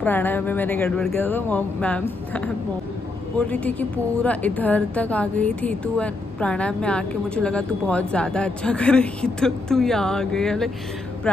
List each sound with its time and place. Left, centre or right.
0.0 s a woman's voice: centre